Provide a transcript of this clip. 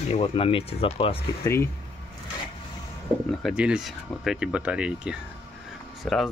И вот на месте запаски 3 находились вот эти батарейки. Раз,